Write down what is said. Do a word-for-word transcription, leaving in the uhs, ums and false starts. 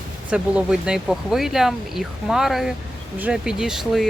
Це було видно і по хвилям, і хмари вже підійшли.